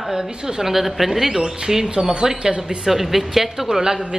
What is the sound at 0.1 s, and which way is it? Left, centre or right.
A woman's voice, centre.